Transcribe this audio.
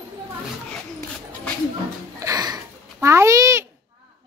भाई।